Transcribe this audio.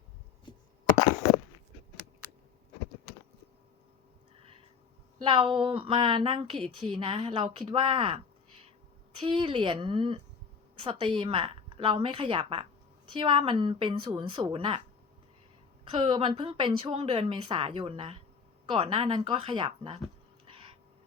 เรามานั่งคิดอีกทีนะ เราคิดว่าที่เหรียญ Steem อะเราไม่ขยับอะที่ว่ามันเป็น00อะ คือมันเพิ่งเป็นช่วงเดือนเมษายนนะ ก่อนหน้านั้นก็ขยับนะ